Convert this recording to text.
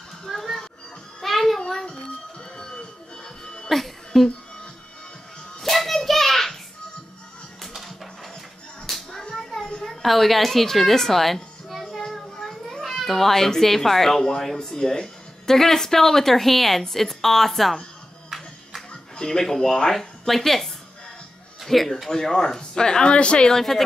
Mama, find one. Jumping jacks! Oh, we got to teach her this one. The YMCA part. Spell YMCA? They're going to spell it with their hands. It's awesome. Can you make a Y? Like this. Here. On your arms. All right, I'm going to show you. Let me put the